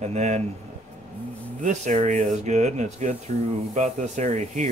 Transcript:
And then this area is good, and it's good through about this area here.